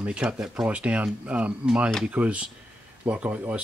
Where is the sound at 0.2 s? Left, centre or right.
Centre.